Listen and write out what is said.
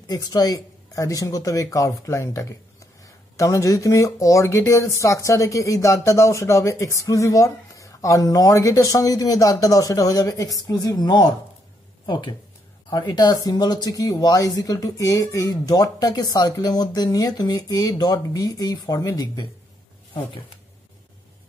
Extra addition করতে হবে এই কার্ভড লাইনটাকে। তার মানে যদি তুমি অর গেটের স্ট্রাকচার রেখে এই দাগটা দাও, সেটা হবে এক্সক্লুসিভ অর, আর নর গেটের সঙ্গে যদি তুমি এই দাগটা দাও, সেটা হয়ে যাবে এক্সক্লুসিভ নর। ওকে, আর এটা সিম্বল হচ্ছে কি? Y is equal to A, এই ডটটাকে সার্কেলের মধ্যে নিয়ে তুমি A dot B এই ফর্মে লিখবে। ওকে।